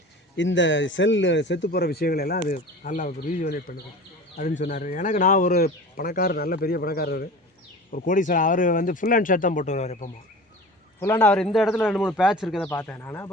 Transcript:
இந்த செல் செத்து போகிற விஷயங்கள் எல்லாம் அது நல்லா ரீஜுவனேட் பண்ணுது அப்படின்னு சொன்னார். எனக்கு நான் ஒரு பணக்காரர், நல்ல பெரிய பணக்காரர், ஒரு கோடீஸ்வரர். அவர் வந்து full hand shirt தான் போட்டு வருவார் எப்பவுமே. ஃபுல் ஹேண்ட் அவர் இந்த இடத்துல 2-3 பேட்ச் இருக்கிறத பார்த்தேன் நான்.